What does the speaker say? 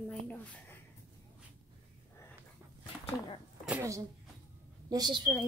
Mind off. To your prison. This is what I.